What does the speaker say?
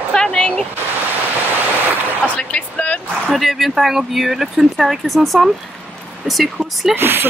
Trening. Asle Klistlund. Nå har de begynt å henge opp julepynt her i Kristiansand. Det er sykt koselig. Så